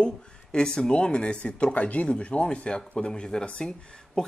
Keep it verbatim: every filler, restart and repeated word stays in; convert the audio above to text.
Esse nome, né, esse trocadilho dos nomes, se é que podemos dizer assim, porque